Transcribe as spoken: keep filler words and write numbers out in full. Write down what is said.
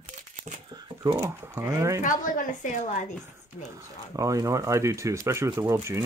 Cool. All right. I'm probably going to say a lot of these names wrong. Oh, you know what? I do too, especially with the World Junior.